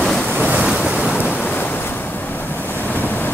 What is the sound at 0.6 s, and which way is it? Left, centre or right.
Waves, centre.